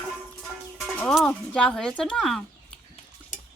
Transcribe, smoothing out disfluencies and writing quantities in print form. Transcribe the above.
ও যা হয়েছে না।